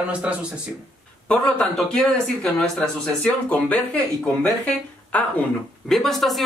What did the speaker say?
Nuestra sucesión. Por lo tanto, quiere decir que nuestra sucesión converge y converge a 1. Bien, pues esto ha sido